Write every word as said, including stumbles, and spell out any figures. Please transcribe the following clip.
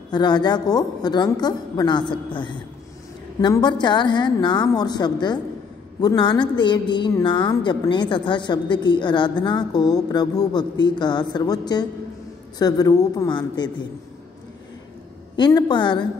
राजा को रंक बना सकता है। नंबर चार है नाम और शब्द। गुरु नानक देव जी नाम जपने तथा शब्द की आराधना को प्रभु भक्ति का सर्वोच्च स्वरूप मानते थे। इन पर।